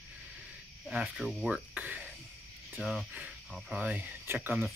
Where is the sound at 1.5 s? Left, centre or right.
Centre.